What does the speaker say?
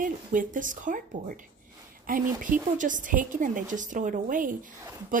With this cardboard. I mean, people just take it and they just throw it away. But